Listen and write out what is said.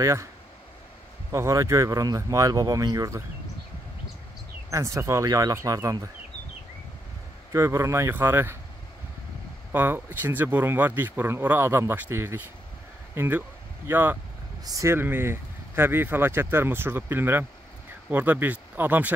Bax, ora Göyburundur, Mail babamın yurdu. Ən səfalı yaylaqlardandır. Göyburundan yuxarı bax, ikinci burun var, dik burun. Ora Adamdaş deyirdik. İndi ya selmi, təbii fəlakətlər mi uçurdub bilmirəm. Orada bir adam.